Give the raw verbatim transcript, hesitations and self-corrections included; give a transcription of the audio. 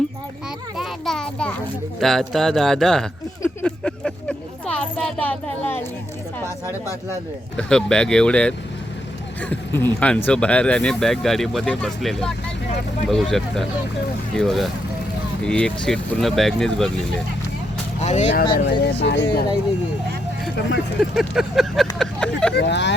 ताता दादा. ताता दादा. साडेपाच ला आलोय. बॅग एवढ्या आहेत, माणसं बाहेर आणि बॅग गाडीमध्ये बसलेले आहेत. बघू शकता, ही बघा, ही एक सीट पूर्ण बॅगनेच भरलेली आहे. अरे, एक माणसाची सीट राहिलेली.